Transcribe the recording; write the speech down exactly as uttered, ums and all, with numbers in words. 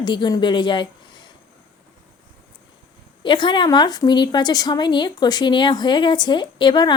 দ্বিগুণ বেড়ে যায়। এখানে আমার মিনিট পাঁচের সময় নিয়ে কষিয়ে নেওয়া হয়ে গেছে। এবার।